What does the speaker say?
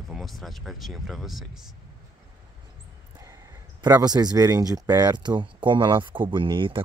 Vou mostrar de pertinho pra vocês. Pra vocês verem de perto como ela ficou bonita,